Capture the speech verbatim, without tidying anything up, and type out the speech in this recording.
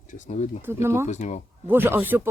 Зараз не видно. Я Тут нема? Тут познімав. Боже, а все.